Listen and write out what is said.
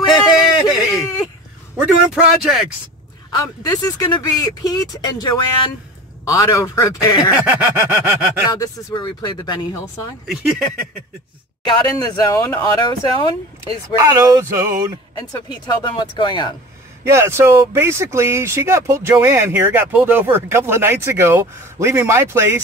Hey! We're doing projects. This is going to be Pete and Joanne Auto Repair. Now this is where we play the Benny Hill song. Yes. Got in the zone, AutoZone is where. AutoZone. And so Pete, tell them what's going on. Yeah, so basically she got pulled, Joanne here got pulled over a couple of nights ago, leaving my place.